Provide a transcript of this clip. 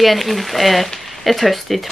Inte är ett höstigt.